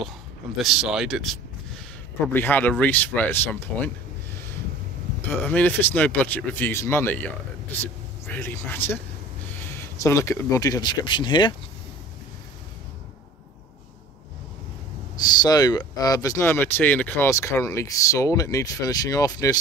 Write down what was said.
On this side, it's probably had a respray at some point. But I mean, if it's no budget reviews money, does it really matter? Let's have a look at the more detailed description here. So, there's no MOT and the car's currently sawn. It needs finishing off. Near